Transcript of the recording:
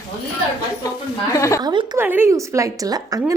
അവൾക്ക് വളരെ യൂസ്ഫുൾ ആയിട്ടുള്ള അങ്ങനെ.